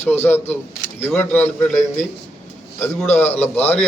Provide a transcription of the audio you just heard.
Liver transplant అయింది. అది కూడా అలా భార్య.